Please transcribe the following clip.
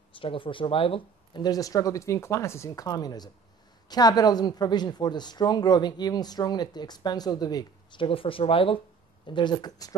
Struggle for survival. And there's a struggle between classes in communism. Capitalism provision for the strong growing even stronger at the expense of the weak. Struggle for survival. And there's a